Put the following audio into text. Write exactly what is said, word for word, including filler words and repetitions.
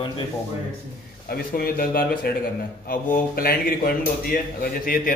One पे fog हुई है। अब इसको मुझे दस बार पे सेट करना है। अब वो क्लाइंट की रिक्वायरमेंट होती है, अगर जैसे ये तेरह।